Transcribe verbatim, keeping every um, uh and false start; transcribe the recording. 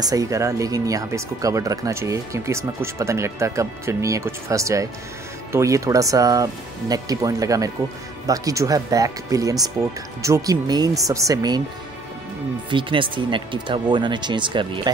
सही करा, लेकिन यहाँ पे इसको कवर्ड रखना चाहिए क्योंकि इसमें कुछ पता नहीं लगता कब चुन्नी या कुछ फंस जाए, तो ये थोड़ा सा नेगेटिव पॉइंट लगा मेरे को। बाकी जो है back pillion support, जो कि मेन सबसे मेन वीकनेस थी, नेगेटिव था, वो इन्होंने चेंज कर दिया।